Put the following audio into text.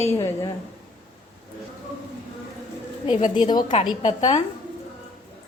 এই হয়ে যাবে। এবার দিয়ে দেবো কারি পাতা।